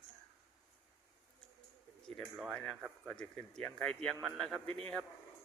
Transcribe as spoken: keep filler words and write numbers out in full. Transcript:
เป็นที่เรียบร้อยนะครับ ก็จะขึ้นเตียงใครเตียงมันแล้วครับทีนี้ครับ